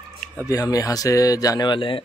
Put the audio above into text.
अभी हम यहाँ से जाने वाले हैं।